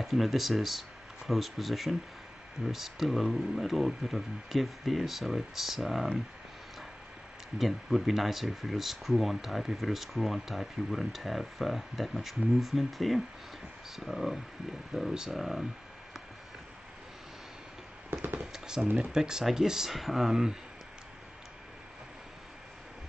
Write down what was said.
You know, this is closed position. There is still a little bit of give there, so it's again, would be nicer if it was screw-on type. If it was screw-on type, you wouldn't have that much movement there. So yeah, those are some nitpicks, I guess.